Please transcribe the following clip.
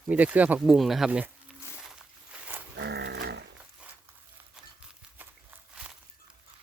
มีแต่เครือผักบุ้งนะครับเนี่ย